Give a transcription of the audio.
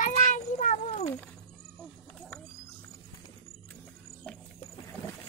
Lagi, Babu.